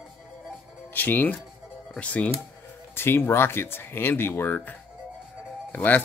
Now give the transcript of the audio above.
Cheen, or Seen. Team Rocket's Handiwork. And last